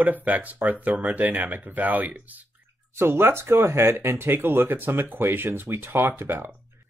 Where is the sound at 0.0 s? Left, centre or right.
Right.